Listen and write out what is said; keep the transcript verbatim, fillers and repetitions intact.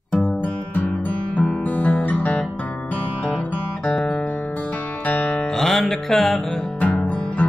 Undercover.